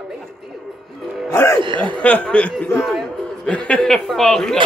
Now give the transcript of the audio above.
Fuck.